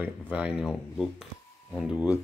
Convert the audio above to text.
vinyl look on the wood.